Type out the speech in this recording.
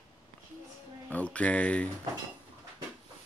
Okay.